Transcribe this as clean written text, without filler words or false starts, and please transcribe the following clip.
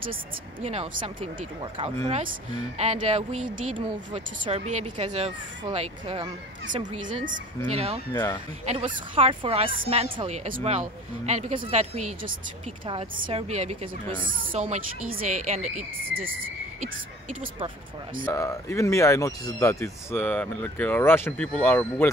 Just, you know, something didn't work out for us, and we did move to Serbia because of like some reasons, you know. And it was hard for us mentally as well. And because of that, we just picked out Serbia because it was so much easier and it was perfect for us. Even me, I noticed that it's I mean, like Russian people are